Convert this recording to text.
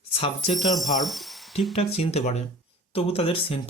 Subject আর verb ঠিকঠাক চিনতে পারে, তবু তাদের সেন্টেন্স।